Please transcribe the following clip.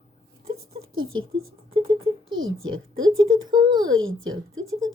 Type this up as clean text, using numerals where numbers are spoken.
Хто це тут кітя? Хто це тут кітя? Хто це тут ховається? Хто це тут?